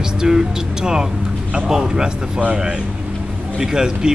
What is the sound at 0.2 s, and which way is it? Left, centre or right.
Speech, centre.